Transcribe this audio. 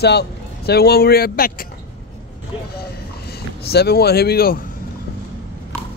Out. 7-1, we are back. 7-1, here we go.